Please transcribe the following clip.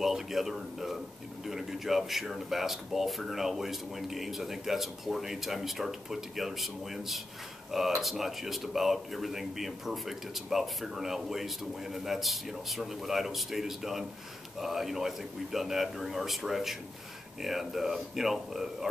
Well together and doing a good job of sharing the basketball, figuring out ways to win games. I think that's important anytime you start to put together some wins. It's not just about everything being perfect. It's about figuring out ways to win, and that's certainly what Idaho State has done. I think we've done that during our stretch, and